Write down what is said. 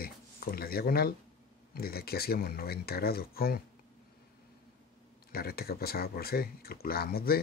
Con la diagonal, desde aquí hacíamos 90 grados con la recta que pasaba por C y calculábamos D.